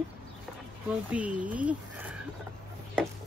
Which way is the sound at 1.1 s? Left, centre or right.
Centre.